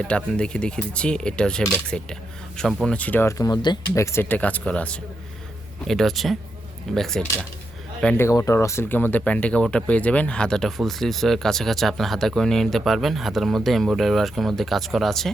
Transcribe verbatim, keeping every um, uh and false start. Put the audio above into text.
এটা আপনি দেখিয়ে দেখিয়ে দিচ্ছি। এটা হচ্ছে ব্যাক সাইডটা, সম্পূর্ণ ছিটা ওয়ার্কের মধ্যে ব্যাক সাইডটা কাজ করা আছে। এটা হচ্ছে ব্যাক সাইডটা। প্যান্টের কাপড়টা র সিল্কের মধ্যে প্যান্টের কাপড়টা পেয়ে যাবেন। হাতাটা ফুল স্লিভসের কাছাকাছি আপনার হাতা করে নিয়ে নিতে পারবেন। হাতার মধ্যে এমব্রয়ডারি ওয়ার্কের মধ্যে কাজ করা আছে।